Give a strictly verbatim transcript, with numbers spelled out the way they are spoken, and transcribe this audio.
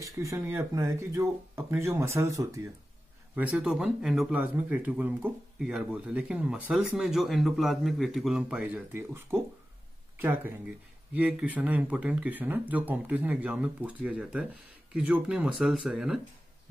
Next question ये अपना है कि जो अपनी जो मसल्स होती है, वैसे तो अपन एंडोप्लाज्मिक रेटिकुलम को ई आर बोलते हैं, लेकिन मसल्स में जो एंडोप्लाज्मिक रेटिकुलम पाई जाती है उसको क्या कहेंगे? ये एक क्वेश्चन है, इंपॉर्टेंट क्वेश्चन है जो कॉम्पिटिशन एग्जाम में पूछ लिया जाता है कि जो अपनी मसल्स है ना।